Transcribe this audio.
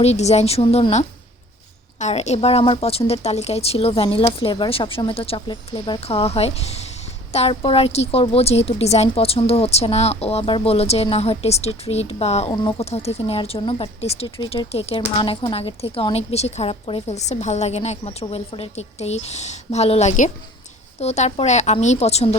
Design সুন্দর না। আর এবার আমার পছন্দের তালিকায় ছিল ভ্যানিলা ফ্লেভার, সবসময় তো চকলেট ফ্লেভার খাওয়া হয়। তারপর আর কি করব, যেহেতু ডিজাইন পছন্দ হচ্ছে না, ও আবার বললো যে না হয় টেস্টি ট্রিট বা অন্য কোথাও থেকে নেওয়ার জন্য। বাট টেস্টি ট্রিটের কেকের মান এখন আগের থেকে অনেক বেশি খারাপ করে ফেলছে, ভাল লাগে না। একমাত্র ওয়েলফোর্ডের কেকটাই ভালো লাগে। তো তারপরে আমিই পছন্দ।